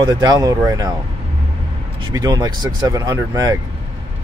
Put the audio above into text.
The download right now. Should be doing like 600-700 meg.